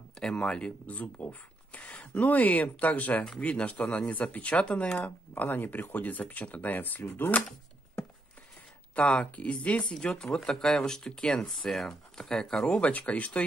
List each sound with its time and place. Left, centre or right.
0.4 s speech: left
5.3 s speech: left
7.0 s speech: left
8.9 s speech: left
9.9 s speech: centre
12.6 s speech: left